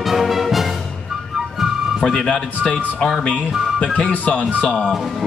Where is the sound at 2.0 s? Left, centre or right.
Centre.